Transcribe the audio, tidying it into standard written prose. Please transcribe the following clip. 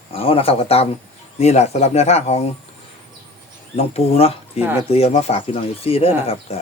เอานะครับก็ตามนี่แหละสำหรับแนวทางของ น้องปูเนาะที่แม่ตุ้ยเอามาฝากพี่น้อง FC เด้อนะครับก็